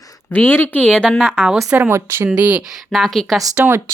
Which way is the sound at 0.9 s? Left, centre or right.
Centre.